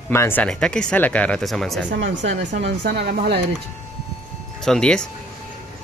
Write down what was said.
Manzana, está que sale cada rato esa manzana. Esa manzana la vamos a la derecha. ¿Son 10?